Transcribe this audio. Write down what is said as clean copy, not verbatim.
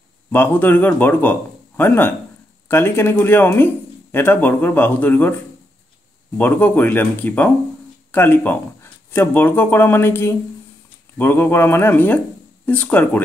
বাহু দৈৰ্ঘ্যৰ বৰ্গ, হয় নহয়? কালি কেনেকৈ উলিয়াওঁ আমি? এটা বৰ্গৰ বাহু দৈৰ্ঘ্যৰ বৰ্গ কৰিলে আমি কি পাওঁ? কালি পাওঁ। এতিয়া বৰ্গ কৰা মানে কি? বৰ্গ কৰা মানে আমি ইয়াক স্কোৱাৰ কৰি।